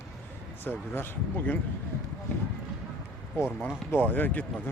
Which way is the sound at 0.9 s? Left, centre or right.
Left.